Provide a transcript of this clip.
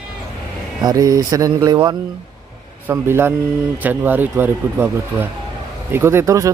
Hari Senin Kliwon 9 Januari 2022. Ikuti terus.